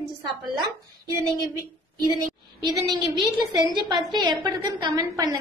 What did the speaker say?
சாப்பிடலாம். இதை நீங்க வீட்ல செஞ்சு பார்த்துட்டு எப்படி இருக்குன்னு கமெண்ட் பண்ணுங்க.